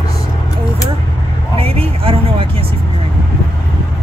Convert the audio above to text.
Over, maybe? I don't know. I can't see from your angle.